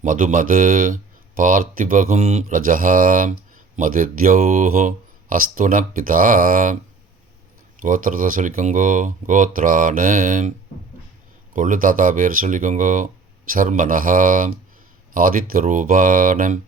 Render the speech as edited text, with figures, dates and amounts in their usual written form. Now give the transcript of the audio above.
மதுமது பார்த்திபகும் ரஜஹ மதுத்யௌஹ அஸ்துன பிதா. கோத்திரத்தை சொல்லிக்கோங்கோ. கோத்ரானு கொள்ளு தாத்தா பேர் சொல்லிக்கோங்கோ. சர்மனஹ ஆதித்யரூபான.